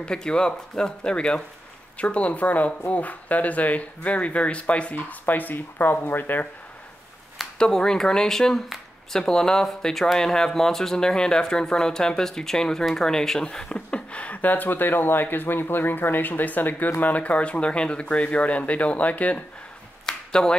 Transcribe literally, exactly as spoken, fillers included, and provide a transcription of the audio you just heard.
Pick you up. Oh, there we go. Triple Inferno. Ooh, that is a very, very spicy, spicy problem right there. Double Reincarnation. Simple enough. They try and have monsters in their hand after Inferno Tempest. You chain with Reincarnation. That's what they don't like, is when you play Reincarnation, they send a good amount of cards from their hand to the graveyard, and they don't like it. Double